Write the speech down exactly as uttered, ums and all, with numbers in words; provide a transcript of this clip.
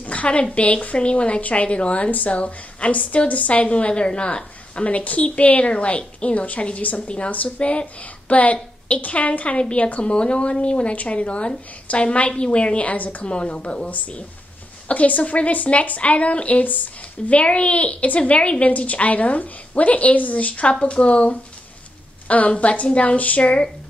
Kind of big for me when I tried it on, so I'm still deciding whether or not I'm gonna keep it or like, you know, try to do something else with it. But it can kind of be a kimono on me when I tried it on, so I might be wearing it as a kimono, but we'll see. Okay, so for this next item, it's very, it's a very vintage item. What it is is this tropical um, button-down shirt.